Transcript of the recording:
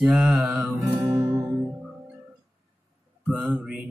Jauh.